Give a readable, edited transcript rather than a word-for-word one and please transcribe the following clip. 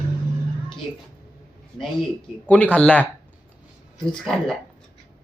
Cake नाही, cake. कोणी खाल्ला? तूच खाल्ला.